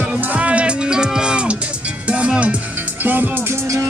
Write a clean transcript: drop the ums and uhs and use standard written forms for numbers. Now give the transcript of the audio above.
Las manos arriba. ¿Cómo? ¿Cómo suena?